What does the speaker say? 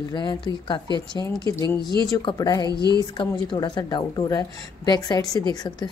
रहे हैं, तो ये काफ़ी अच्छे हैं। इनकी रिंग, ये जो कपड़ा है ये इसका मुझे थोड़ा सा डाउट हो रहा है, बैक साइड से देख सकते हो।